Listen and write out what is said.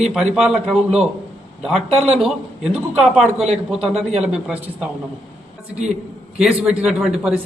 ఈ పరిపాలన క్రమంలో డాక్టర్లను ఎందుకు కాపాడుకోలేకపోతున్నారని ఇలా మేము ప్రశ్నిస్తా ఉన్నాము. సిటీ కేసు పెట్టినటువంటి పరిస్థితి.